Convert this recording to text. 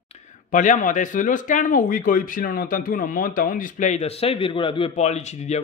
Parliamo adesso dello schermo. Wiko Y81 monta un display da 6,2 pollici di diagonale.